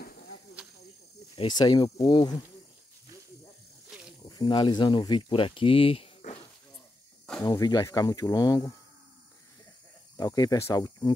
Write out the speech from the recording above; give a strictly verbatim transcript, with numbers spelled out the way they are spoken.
É isso aí, meu povo. Vou finalizando o vídeo por aqui. Não, o vídeo vai ficar muito longo. Tá ok, pessoal? Um